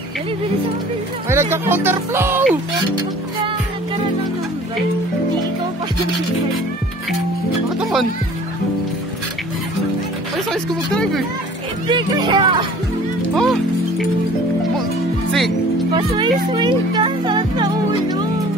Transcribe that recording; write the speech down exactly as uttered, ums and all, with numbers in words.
Dali, bilisan mo, bilisan mo. May nagka-counterflow! Pagka nagkaroon ng bike, hindi ikaw pa. Bakit naman? Ay, size ko mag-drive eh. Hindi kaya. Ha? Mo- Si, Pasway-sway ka sa, sa ulo.